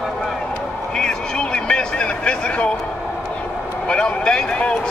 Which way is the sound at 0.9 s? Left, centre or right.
Centre.